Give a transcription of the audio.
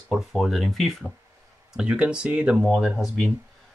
Export folder in FEFLOW. As you can see, the model has been